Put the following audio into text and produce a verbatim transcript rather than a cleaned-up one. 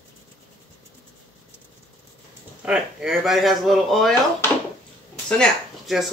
All right, everybody has a little oil. So now, just